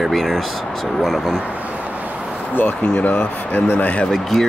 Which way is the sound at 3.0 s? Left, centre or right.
Left.